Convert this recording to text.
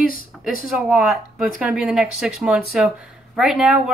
This is a lot, but it's going to be in the next 6 months. So right now, what